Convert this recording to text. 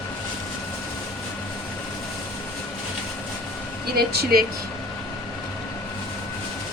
Yine çilek.